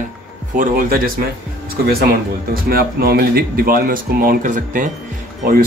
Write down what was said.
4 whole था जिसमें उसको वेसा माउंट बोलते हैं। उसमें आप नॉर्मली दीवार में उसको माउंट कर सकते हैं और।